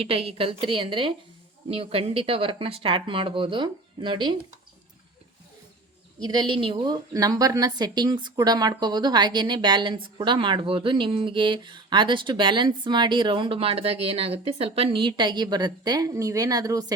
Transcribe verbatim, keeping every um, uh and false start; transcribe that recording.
ನೀಟಾಗಿ ಕಲ್ತ್ರಿ ಅಂದರೆ ನೀವು ಖಂಡಿತ ವರ್ಕ್ನ ಸ್ಟಾರ್ಟ್ ಮಾಡ್ಬೋದು. ನೋಡಿ, ಇದರಲ್ಲಿ ನೀವು ನಂಬರ್ನ ಸೆಟ್ಟಿಂಗ್ಸ್ ಕೂಡ ಮಾಡ್ಕೋಬೋದು, ಹಾಗೆಯೇ ಬ್ಯಾಲೆನ್ಸ್ ಕೂಡ ಮಾಡ್ಬೋದು. ನಿಮಗೆ ಆದಷ್ಟು ಬ್ಯಾಲೆನ್ಸ್ ಮಾಡಿ ರೌಂಡ್ ಮಾಡಿದಾಗ ಏನಾಗುತ್ತೆ, ಸ್ವಲ್ಪ ನೀಟಾಗಿ ಬರುತ್ತೆ. ನೀವೇನಾದರೂ.